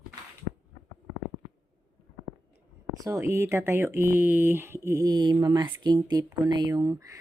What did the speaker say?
So, itatayo, i-masking tape ko na yung